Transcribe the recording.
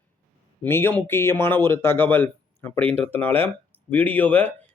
மிக முக்கியமான ஒரு தகவல் அப்படின்றதுனால வீடியோவை